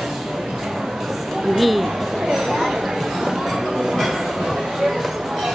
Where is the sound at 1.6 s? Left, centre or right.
Centre.